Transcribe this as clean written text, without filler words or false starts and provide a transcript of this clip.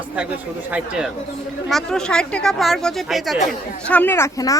থাকবে শুধু 60 টাকা গজ। মাত্র 60 টাকা পার গজে পেয়ে যাচ্ছেন। সামনে রাখেন।